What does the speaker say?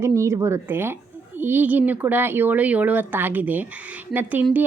ನೀರು ಬರುತ್ತೆ. ಈಗಿನ್ನೂ ಕೂಡ 7, 7:10 ಆಗಿದೆ. ಇನ್ನು ತಿಂಡಿ.